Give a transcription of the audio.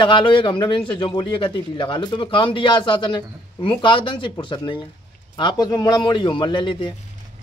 लगा लो एक, हमने भी इनसे जो बोली एक अतिथि लगा लो, तुम्हें काम दिया है शासन ने, मुँह कागदन से फुर्सत नहीं है, आपस में मोड़ा मोड़ी उम्र ले लेते हैं।